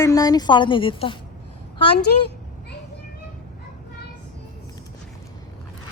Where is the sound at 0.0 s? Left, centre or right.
Centre.